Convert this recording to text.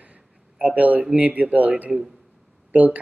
Need the ability to build.